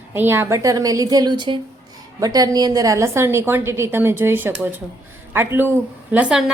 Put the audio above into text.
અહીંયા બટર મેં લીધેલું છે. બટરની અંદર આ લસણની ક્વોન્ટિટી તમે જોઈ શકો છો. આટલું લસણ.